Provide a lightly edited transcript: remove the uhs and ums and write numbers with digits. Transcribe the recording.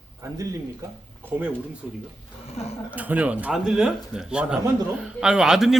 안 들립니까? 검의 울음소리가? 전혀 안. 안 들려요? 네. 와, 나만 들어? 아니, 아드님.